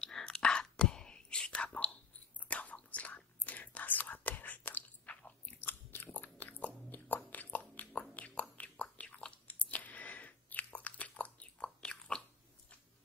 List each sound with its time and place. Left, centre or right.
0.0 s whispering: centre; by 6.0 s left
6.1 s biting: left
6.6 s chewing: left